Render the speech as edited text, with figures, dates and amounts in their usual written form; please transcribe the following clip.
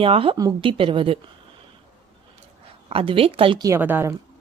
முக்தி பெறுவது. அதுவே கல்கி அவதாரம்.